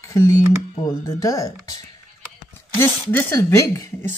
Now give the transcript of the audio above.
Clean all the dirt. This is big. It's